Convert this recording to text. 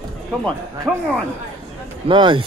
Come on, come on. Nice.